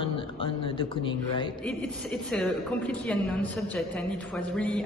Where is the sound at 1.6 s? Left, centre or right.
Centre.